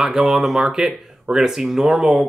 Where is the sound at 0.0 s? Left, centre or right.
Centre.